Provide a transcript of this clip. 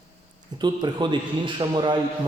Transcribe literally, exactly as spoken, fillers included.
І тут приходить інша мораль.